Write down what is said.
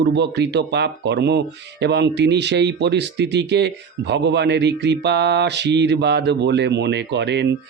পূর্বকৃত পাপ কর্ম এবং তিনি সেই পরিস্থিতিকে ভগবানেরই কৃপাশীর্বাদ বলে মনে করেন।